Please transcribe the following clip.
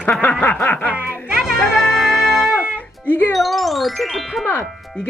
짜잔! 이게요, 첵스 파맛. 이게.